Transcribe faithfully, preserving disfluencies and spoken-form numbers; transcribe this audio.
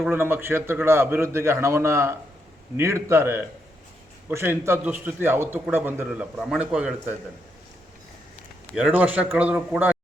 ನಮ್ಮ ಕ್ಷೇತ್ರಗಳ ಅಭಿವೃದ್ಧಿಗೆ ಹಣವನ್ನು ನೀಡ್ತಾರೆ. ಬಹುಶಃ ಇಂಥ ದುಸ್ಥಿತಿ ಯಾವತ್ತೂ ಕೂಡ ಬಂದಿರಲಿಲ್ಲ. ಪ್ರಾಮಾಣಿಕವಾಗಿ ಹೇಳ್ತಾ ಇದ್ದೇನೆ. ಎರಡು ವರ್ಷ ಕಳೆದರೂ ಕೂಡ.